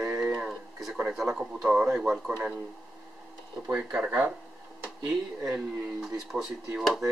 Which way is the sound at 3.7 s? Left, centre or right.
Centre.